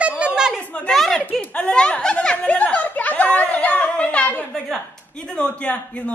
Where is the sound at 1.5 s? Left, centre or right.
Left.